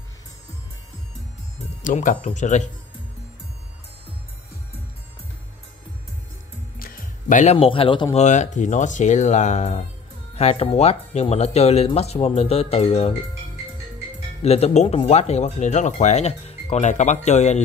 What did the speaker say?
Đúng cặp trùng series. 701 hai lỗ thông hơi thì nó sẽ là 200W, nhưng mà nó chơi lên maximum lên tới 400W nha các bác, nên rất là khỏe nha. Con này các bác chơi.